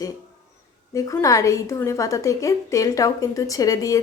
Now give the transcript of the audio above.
দেখুন, আর এই ধনে পাতা থেকে তেলটাও কিন্তু ছেড়ে দিয়ে।